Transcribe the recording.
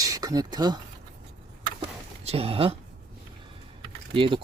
커넥터. 자, 얘도.